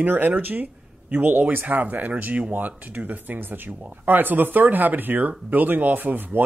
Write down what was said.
Energy, you will always have the energy you want to do the things that you want. All right, so the third habit here, building off of 1,